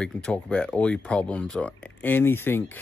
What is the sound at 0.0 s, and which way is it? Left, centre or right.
Speech, centre.